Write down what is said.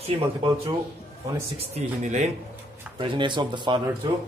Three multiple chu only 60 hi ni leiin, present age of the father chu.